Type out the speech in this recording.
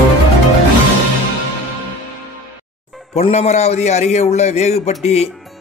பொன்னமராவதி அருகே உள்ள வேகுப்பட்டி.